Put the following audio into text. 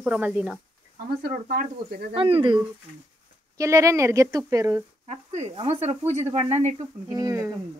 ಪೂರ ಮಲ್ದಿನ. ಅಮಸರೋಡು ಪಾಡ್ದು ಪೋಪೆರ್. ಅಂದು. ಕೆಲರೆನ್ನೆರ್ ಗೆತ್ತುಪ್ಪೆರು. ಅತ್ತು ಅಮಸರ ಪೂಜೆದ ಬಣ್ಣ ನೆಟ್ಟು ಗಿನಿ ತುಂಡು.